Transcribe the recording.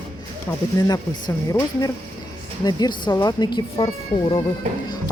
Мабуть, не написаний розмір. Набір салатників фарфорових.